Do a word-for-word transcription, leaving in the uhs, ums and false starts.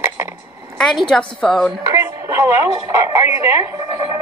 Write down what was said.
And he drops the phone. Chris, hello? Are, are you there?